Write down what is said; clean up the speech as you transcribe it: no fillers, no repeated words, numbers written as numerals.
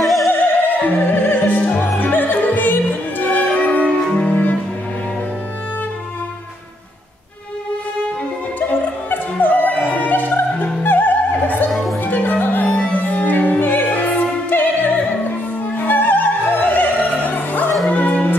Gestorben Liebenden. Oder es hohe Schritte durch den Hain, die Niemand.